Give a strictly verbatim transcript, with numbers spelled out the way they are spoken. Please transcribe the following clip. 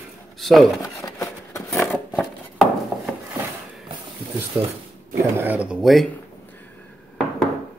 So get this stuff kind of out of the way.